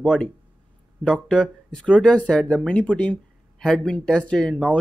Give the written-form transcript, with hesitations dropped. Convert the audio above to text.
Body. Dr. Schroeter said the miniprotein had been tested in mouse